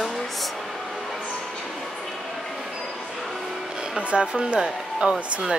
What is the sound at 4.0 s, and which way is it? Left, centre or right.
Speech, right.